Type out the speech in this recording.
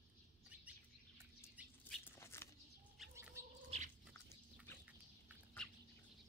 (no speech)